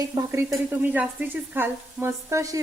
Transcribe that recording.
एक भाकरी तरी तुम्ही जास्तीचीच खाल. मस्त अशी.